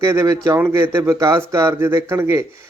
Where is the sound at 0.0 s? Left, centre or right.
Right.